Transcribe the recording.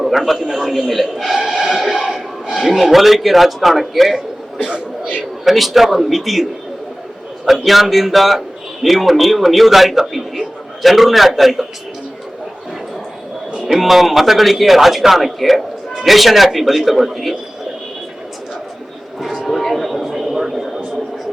ಗಣಪತಿ ಮೆರವಣಿಗೆ ಮೇಲೆ. ನಿಮ್ಮ ಓಲೈಕೆ ರಾಜಕಾರಣಕ್ಕೆ ಕನಿಷ್ಠ ಒಂದು ಮಿತಿ ಇದೆ. ಅಜ್ಞಾನದಿಂದ ನೀವು ನೀವು ನೀವು ದಾರಿ ತಪ್ಪಿದ್ದೀರಿ, ಜನರನ್ನೇ ಯಾಕೆ ದಾರಿ ತಪ್ಪಿಸ್ತೀರಿ? ನಿಮ್ಮ ಮತಗಳಿಕೆ ರಾಜಕಾರಣಕ್ಕೆ ದೇಶನೇ ಯಾಕೆ ಬಲಿ ತಗೊಳ್ತೀರಿ?